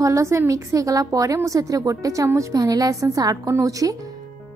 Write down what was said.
ଭଲସେ ମିକ୍ସ ହେଇଗଲା ପରେ ମୁଁ ସେଥିରେ ଗୋଟେ ଚାମଚ vanilla essence add କରିନେଉଛି।